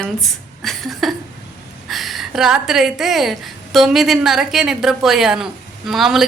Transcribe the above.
రాత్రి అయితే 9:30కే నిద్రపోయాను. మామూలుగా.